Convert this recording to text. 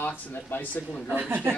And that bicycle and garbage can.